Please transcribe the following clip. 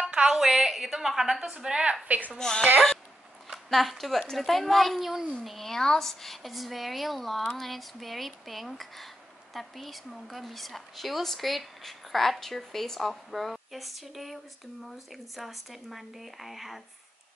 KW itu makanan tuh sebenarnya fake semua. Nah, coba ceritain. My new nails. It's very long and it's very pink. Tapi semoga bisa. She will scratch your face off, bro. Yesterday was the most exhausted Monday I have.